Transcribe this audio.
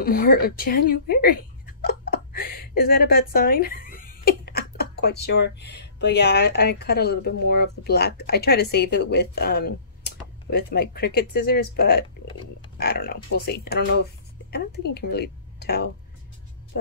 More of January. Is that a bad sign? I'm not quite sure. But yeah, I cut a little bit more of the black. I try to save it with my Cricut scissors, but I don't know. We'll see. I don't know if, I don't think you can really tell.